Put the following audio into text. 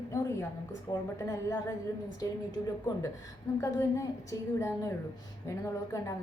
Ignore ചെയ്യാം. നമുക്ക് scroll button എല്ലാവരുടെ ഇതിലും ഇൻസ്റ്റയിലും യൂട്യൂബിലൊക്കെ ഉണ്ട്. നമുക്കത് തന്നെ ചെയ്ത് വിടാവുന്നേ ഉള്ളൂ. വേണമെന്നുള്ളവർക്ക് കണ്ടാൽ മതി.